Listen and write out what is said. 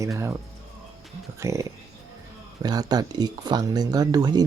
นะครับ โอเค เวลาตัดอีกฝั่งหนึ่งก็ดูให้